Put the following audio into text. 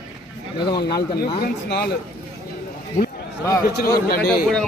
4 தானே? 4. பிரச்சனை.